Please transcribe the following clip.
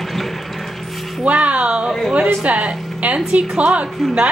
Wow, what is that? Antique clock.